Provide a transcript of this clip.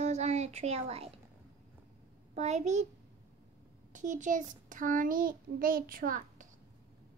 Goes on a trail ride. Barbie teaches Tawny the trot.